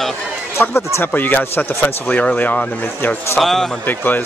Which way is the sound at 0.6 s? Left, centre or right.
Left.